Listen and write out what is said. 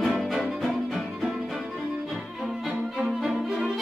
(no speech)